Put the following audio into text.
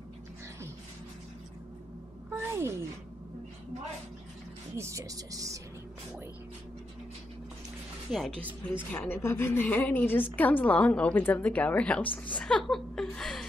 Hi. Hi. He's just a silly boy. Yeah, I just put his catnip up in there and he just comes along, opens up the cupboard, helps himself.